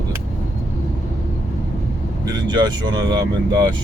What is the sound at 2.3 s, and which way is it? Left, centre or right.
Speech, centre.